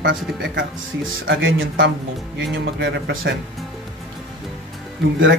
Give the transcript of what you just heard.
Positive x-axis, again, yung thumb mo, yun yung magre-represent yung direct.